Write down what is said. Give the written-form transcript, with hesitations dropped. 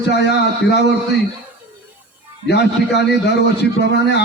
या तीरावरती याच ठिकाणी दरवर्षीप्रमाणे.